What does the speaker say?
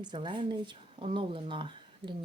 Зелений, оновлена лінійка.